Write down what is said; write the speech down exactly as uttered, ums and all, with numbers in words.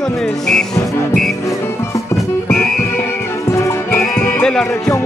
De la región.